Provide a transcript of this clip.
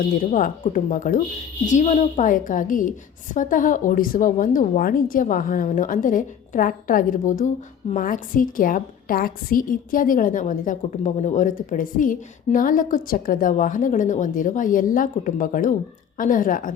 ಹೊಂದಿರುವ ಕುಟುಂಬಗಳು ಜೀವನೋಪಾಯಕ್ಕಾಗಿ ಸ್ವತಃ ಓಡಿಸುವ ಒಂದು ವಾಣಿಜ್ಯ ವಾಹನವನ್ನು, ಅಂದರೆ ಟ್ರ್ಯಾಕ್ಟರ್ ಆಗಿರ್ಬೋದು, maxi cab, taxi ಇತ್ಯಾದಿಗಳನ್ನು ಹೊಂದಿದ ಕುಟುಂಬವನ್ನು ಹೊರತುಪಡಿಸಿ ನಾಲ್ಕು ಚಕ್ರದ ವಾಹನಗಳನ್ನು ಹೊಂದಿರುವ ಎಲ್ಲ ಕುಟುಂಬಗಳು ಅನರ್ಹ.